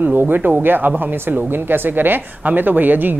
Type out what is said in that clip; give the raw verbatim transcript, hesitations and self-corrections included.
Log out हो गया। अब हम इसे लॉगिन कैसे करें, हमें तो भैया जी।